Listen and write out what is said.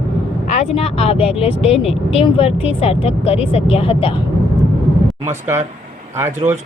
આજના આ bagless ડેને team વર્કથી સાર્થક કરી શક્યા હતા. નમસ્કાર. આજરોજ